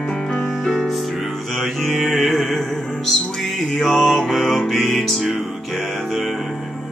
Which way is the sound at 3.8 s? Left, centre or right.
Centre.